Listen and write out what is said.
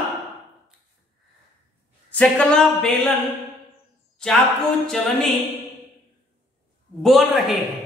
चकला बेलन चाकू चलनी बोल रहे हैं.